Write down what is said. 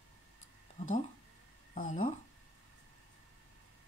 Pardon, voilà.